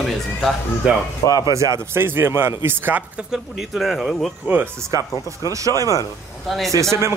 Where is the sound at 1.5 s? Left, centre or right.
Right.